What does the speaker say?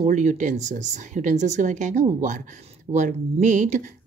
Utensils, utensils के बाद क्या आएगा? Were made.